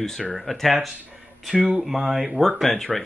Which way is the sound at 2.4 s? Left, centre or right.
Centre.